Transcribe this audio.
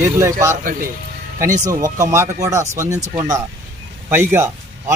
ఏర్లై పారుతుంటే కనీసం ఒక్క మాట కూడా స్పందించకుండా, పైగా.